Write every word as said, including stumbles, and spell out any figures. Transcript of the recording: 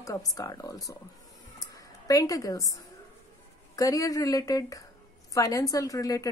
Cups card also. Pentacles, career related, financial related.